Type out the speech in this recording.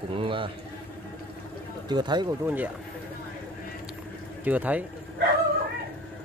Cũng chưa thấy cô chú anh chị ạ, chưa thấy.